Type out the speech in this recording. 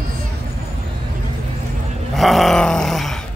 아.